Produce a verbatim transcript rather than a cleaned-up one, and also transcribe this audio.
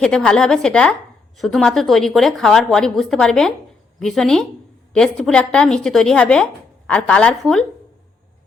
খেতে ভালো হবে সেটা শুধুমাত্র তৈরি করে খাওয়ার পরই বুঝতে পারবেন। ভীষণই টেস্টফুল একটা মিষ্টি তৈরি হবে আর কালারফুল।